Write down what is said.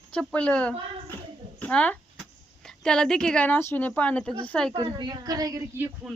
चप्पल हा त्याला देखी काय ना अश्विनी पानं त्याची सायकल. कराय गेलं की एक होऊन.